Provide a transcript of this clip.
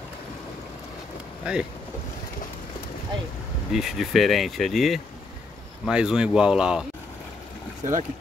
Aí. Aí. Bicho diferente ali. Mais um igual lá, ó. Será que